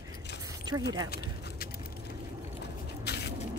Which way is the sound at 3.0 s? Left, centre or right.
Left.